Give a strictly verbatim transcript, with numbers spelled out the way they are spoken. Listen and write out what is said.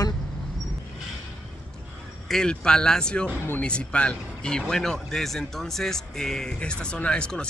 El Palacio Municipal. Y bueno, desde entonces eh, esta zona es conocida.